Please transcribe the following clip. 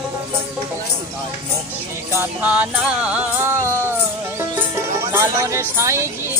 নকশি কাঁথা নাই লালন সাইজি।